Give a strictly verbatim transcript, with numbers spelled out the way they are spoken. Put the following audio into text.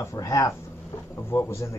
For half of what was in the